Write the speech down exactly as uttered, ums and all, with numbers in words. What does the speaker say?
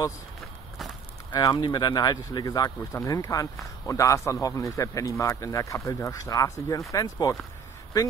Äh, haben die mir dann eine Haltestelle gesagt, wo ich dann hin kann. Und da ist dann hoffentlich der Pennymarkt in der Kappelner Straße hier in Flensburg. Bin